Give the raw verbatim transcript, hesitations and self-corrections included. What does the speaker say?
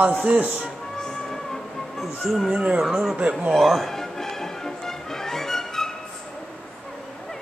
Pause this. We'll zoom in there a little bit more.